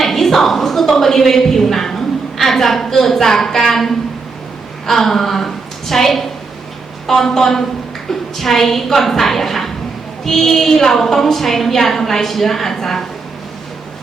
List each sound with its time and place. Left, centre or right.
0.0 s a woman's voice: centre